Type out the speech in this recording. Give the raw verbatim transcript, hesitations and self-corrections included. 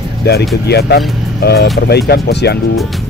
Dari kegiatan eh, perbaikan posyandu.